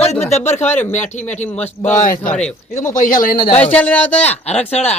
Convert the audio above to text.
જબ્બર ખવાય, મેઠી મેઠી મસ્ત બસ. ખવાય. એ તો હું પૈસા લઈને જ આવ્યો. પૈસા લઈને આવતા હરક સડા.